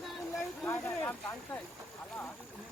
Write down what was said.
नाही, काम सांगताय.